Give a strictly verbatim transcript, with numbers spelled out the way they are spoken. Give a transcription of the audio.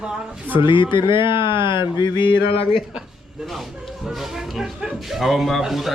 Sulitin na yan. Bibira lang yan. Ako mabuta.